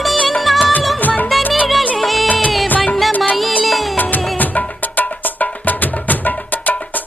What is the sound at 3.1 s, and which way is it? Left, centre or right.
Music, left.